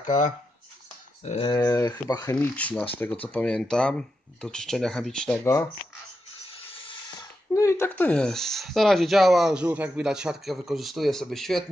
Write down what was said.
Chyba chemiczna, z tego co pamiętam, do czyszczenia chemicznego. No i tak to jest. Na razie działa, żółw, jak widać, siatkę wykorzystuje sobie świetnie.